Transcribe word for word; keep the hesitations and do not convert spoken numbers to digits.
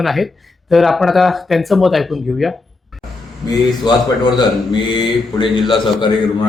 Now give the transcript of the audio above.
आहेत, तर आपण आता त्यांचं मत ऐकून घेऊया. मी सुहास पटवर्धन, मी पुणे जिल्हा सहकारी रुग्णालय.